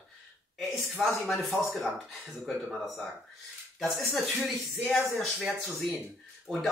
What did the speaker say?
Er ist quasi in meine Faust gerannt, so könnte man das sagen. Das ist natürlich sehr, sehr schwer zu sehen. Und